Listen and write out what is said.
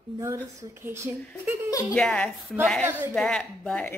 Notification. Yes, smash that button.